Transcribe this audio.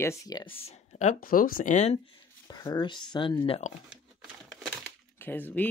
Yes, yes. Up close and personal. Because we